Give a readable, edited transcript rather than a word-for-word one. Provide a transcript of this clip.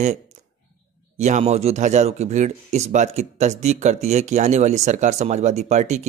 है। यहाँ मौजूद हजारों की भीड़ इस बात की तस्दीक करती है कि आने वाली सरकार समाजवादी पार्टी की।